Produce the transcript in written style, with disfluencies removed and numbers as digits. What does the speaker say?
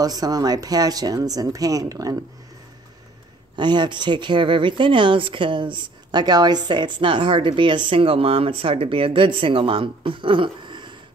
Some of my passions and paint when I have to take care of everything else, because, like I always say, it's not hard to be a single mom. It's hard to be a good single mom.